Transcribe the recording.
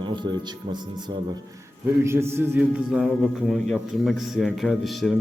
Ortaya çıkmasını sağlar. Ve ücretsiz yıldızname bakımı yaptırmak isteyen kardeşlerim.